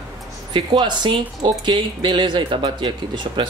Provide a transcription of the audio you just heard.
Ficou assim, ok, beleza aí, tá, bati aqui, deixa eu pressionar.